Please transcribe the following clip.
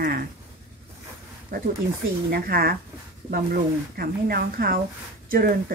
วัตถุอินทรีย์นะคะบำรุงทำให้น้องเขาเจริญเติบ